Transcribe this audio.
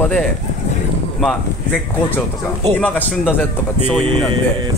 で、まあ、絶好調とか、今が旬だぜとか、そういう意味なんで。